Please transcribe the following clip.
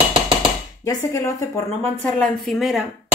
Ya sé que lo hace por no manchar la encimera.